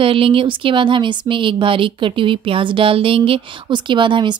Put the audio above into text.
कर लेंगे। उसके बाद हम इसमें एक बारीक कटी हुई प्याज डाल देंगे। उसके बाद हम इस